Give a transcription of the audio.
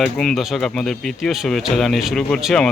আলাইকুম দর্শক, আপনাদের প্রীতি ও শুভেচ্ছা জানিয়ে শুরু করছি।